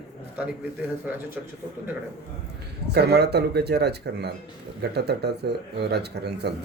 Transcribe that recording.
स्थानिक नेते ह्या सगळ्यांच्या चर्चेतून तो निर्णय होईल. करमाळा तालुक्याच्या राजकारणात गटातटाचं राजकारण चालतं.